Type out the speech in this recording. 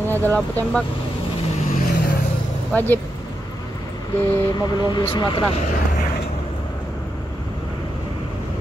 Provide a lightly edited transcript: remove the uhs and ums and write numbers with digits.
Ini ada lampu tembak wajib di mobil-mobil Sumatera.